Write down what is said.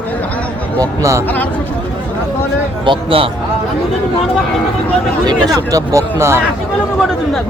বকনা, বকনা, এই পাশেরটা বকনা।